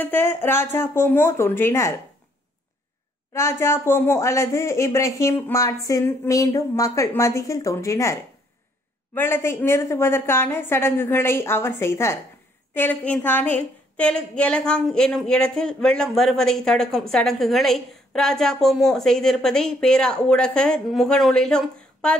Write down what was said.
ராஜா போமோ தோன்றினார். ராஜா போமோ அல்லது இப்ராஹிம் மாட்சின் மீண்டும் மக்கள் மத்தியில் தோன்றினார். வெள்ளத்தை நிறுத்துவதற்கான சடங்குகளை அவர் செய்தார். தெலுக் இந்தானில் தெலுக் எலகாங் எனும் இடத்தில் வெள்ளம் வருவதை தடுக்கும் சடங்குகளை ராஜா போமோ செய்திருப்பதை பேரா ஊடக முகநூலிலும்.